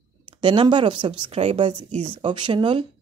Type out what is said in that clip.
The number of subscribers is optional.